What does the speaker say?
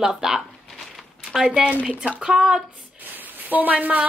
Love that. I then picked up cards for my mum.